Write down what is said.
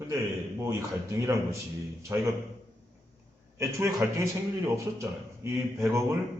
근데 뭐 이 갈등이란 것이 자기가 애초에 갈등이 생길 일이 없었잖아요. 이 100억을.